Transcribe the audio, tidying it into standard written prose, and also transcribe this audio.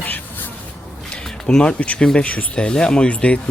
Bunlar 3500 TL ama %70.